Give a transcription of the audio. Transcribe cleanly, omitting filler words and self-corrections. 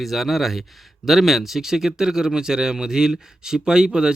जाणार आहे. दरम्यान शिक्षकेतर कर्मचाऱ्यामधील शिपाई पदाची.